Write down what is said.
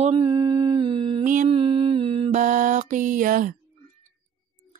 من باقية.